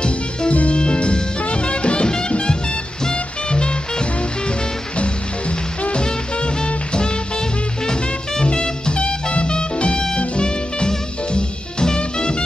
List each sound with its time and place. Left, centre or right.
0.5 s music: left
5.9 s swing music: left
7.8 s music: left